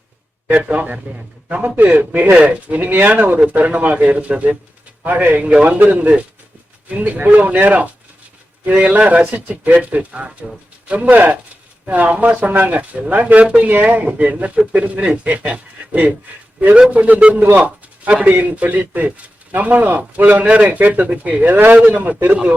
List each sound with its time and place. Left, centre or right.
0.6 s a man's voice: right
21.5 s a man's voice: right